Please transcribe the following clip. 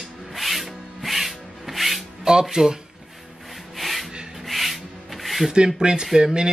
Up to 15 prints per minute.